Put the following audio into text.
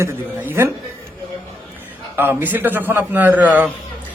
যেতে দিবে না। ইভেন মিছিলটা যখন আপনার